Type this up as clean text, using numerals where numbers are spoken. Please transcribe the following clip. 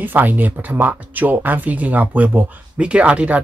ဖိုင်နယ်ပထမအကျော့ Anfield ကပွဲပေါ်မီကယ်အာတေတာ။